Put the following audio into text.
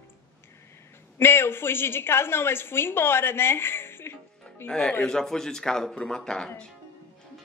Meu, fugi de casa não, mas fui embora, né? Fui embora. É, eu já fugi de casa por uma tarde.